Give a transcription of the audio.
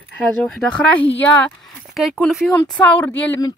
حاجة واحدة أخرى هي كيكونوا فيهم تصاور ديال.